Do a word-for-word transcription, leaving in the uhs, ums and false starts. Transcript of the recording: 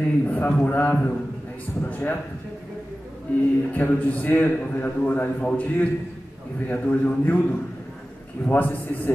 Favorável a esse projeto e quero dizer ao vereador Arivaldir e vereador Leonildo que Vossa Excelência.